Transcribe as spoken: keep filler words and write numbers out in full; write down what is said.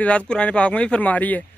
ज़ात कुरान पाक में भी फरमा रही है।